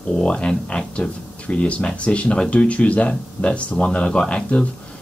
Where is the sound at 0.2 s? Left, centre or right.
Left.